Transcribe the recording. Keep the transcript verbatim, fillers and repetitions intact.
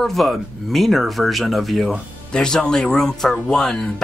Of a meaner version of you. There's only room for one.